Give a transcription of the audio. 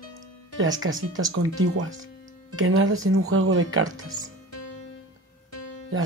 Las casitas contiguas, ganadas en un juego de cartas.